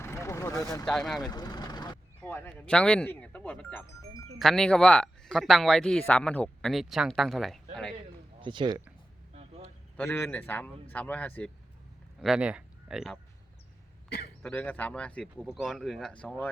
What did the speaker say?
โอ้รวดเร็วทันใจมากเลย ช่างวิน ตำรวจมาจับ คันนี้เขาว่าเขาตั้งไว้ที่3,600อันนี้ช่างตั้งเท่าไหร่ อะไร ที่ชื่อ ตัวเดินเนี่ย350 แล้วเนี่ยไอ้ ครับ ตัวเดินก็350อุปกรณ์อื่นก็200